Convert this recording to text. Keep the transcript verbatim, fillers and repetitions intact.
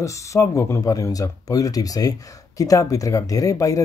सब घोक्नुपर्ने हुन्छ। पहिलो टिप्स है, किताबभित्रका धेरै बाहिर।